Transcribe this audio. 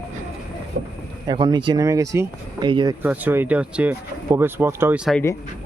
এখন নিচে নেমে গেছি। এই যে দেখতে পাচ্ছ, এটা হচ্ছে প্রবেশ পথটা ওই সাইডে।